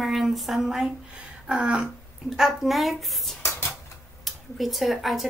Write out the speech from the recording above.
In the sunlight. Up next, I took